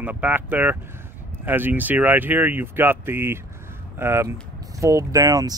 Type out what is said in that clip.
On the back there, as you can see right here, you've got the fold down.